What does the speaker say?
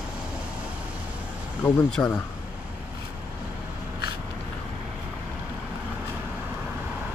Golden China.